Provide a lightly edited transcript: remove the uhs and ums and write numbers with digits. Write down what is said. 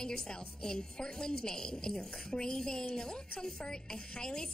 Yourself in Portland, Maine, and you're craving a little comfort, I highly